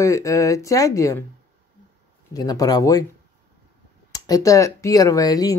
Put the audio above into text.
Тяге или на паровой. Это первая линия.